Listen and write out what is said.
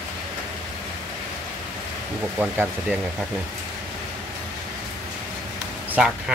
อุปกรณ์การแสดงอะคักเนี่ย สาก